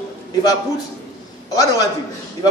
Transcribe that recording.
If I put, I want one thing. If I